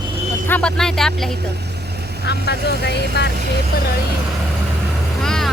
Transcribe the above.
पण थांबत नाही ते आपल्या इथं. अंबाजोगाई, बार्शी, परळी. हा.